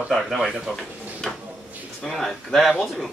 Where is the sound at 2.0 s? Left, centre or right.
Centre.